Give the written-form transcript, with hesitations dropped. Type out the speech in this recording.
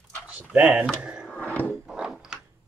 So then